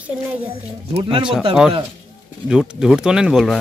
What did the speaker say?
नहीं जाते हैं। झूठ नहीं बोलता। और झूठ तो नहीं बोल रहा है।